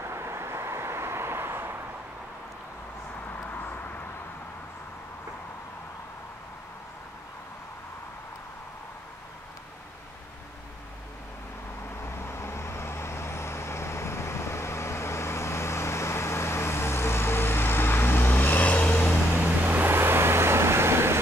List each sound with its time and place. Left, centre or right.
0.0 s vehicle: right
3.3 s a sound: left
12.0 s vehicle: left
19.4 s vehicle: right